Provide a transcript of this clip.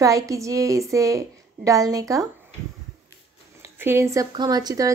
Try कीजिए इसे डालने का। फिर इन सबको हम अच्छी तरह